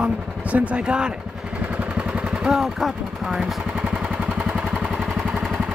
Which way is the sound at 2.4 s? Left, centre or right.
Centre.